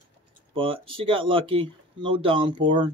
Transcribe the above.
But she got lucky. No downpour.